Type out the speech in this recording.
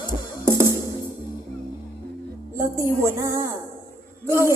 เราตีหัวหน้าไม่เห็น